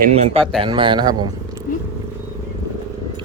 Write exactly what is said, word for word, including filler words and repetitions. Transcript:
ห็นเหมือนป้าแตนมานะครับผม